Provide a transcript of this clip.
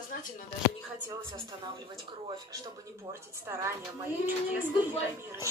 Сознательно даже не хотелось останавливать кровь, чтобы не портить старания моей чудесной Яромиры.